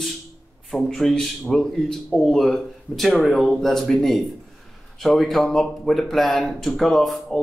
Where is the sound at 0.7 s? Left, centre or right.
Centre.